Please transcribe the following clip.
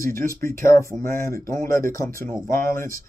Just be careful, man. Don't let it come to no violence.